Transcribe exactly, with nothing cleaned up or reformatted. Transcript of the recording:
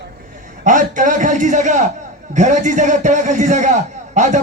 आज तळाखालची जागा, घराची जागा, तळाखालची जागा आज.